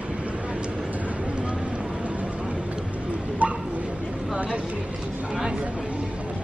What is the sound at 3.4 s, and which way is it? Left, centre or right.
Bow-wow, right.